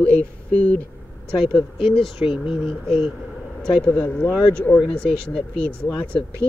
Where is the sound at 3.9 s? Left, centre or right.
Left.